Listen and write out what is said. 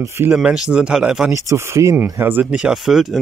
Viele Menschen sind halt einfach nicht zufrieden, ja, sind nicht erfüllt in